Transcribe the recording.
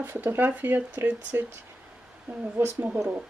Фотографія 38-го року.